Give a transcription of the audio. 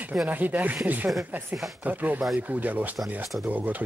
Jön a hideg, és fölveszi akkor. Tehát próbáljuk úgy elosztani ezt a dolgot, hogy